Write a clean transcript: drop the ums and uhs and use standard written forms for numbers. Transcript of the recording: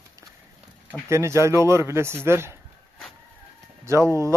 Анткени жайлоолор, билесиздер, жалаң.